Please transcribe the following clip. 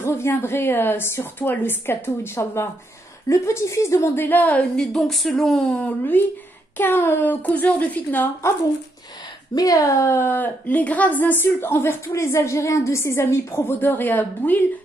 Reviendrai sur toi le scato, Inch'Allah. Le petit-fils de Mandela n'est donc selon lui qu'un causeur de fitna. Ah bon? Mais les graves insultes envers tous les Algériens de ses amis Provodor et Abouil.